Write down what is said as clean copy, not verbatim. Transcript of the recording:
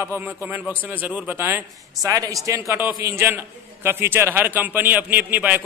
आप हमें comment box में ज़रूर बताएं। Side stand cut off engine का फीचर हर कंपनी अपनी अपनी बाइकों।